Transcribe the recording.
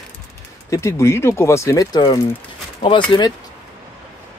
Des petites bouliches, donc on va se les mettre.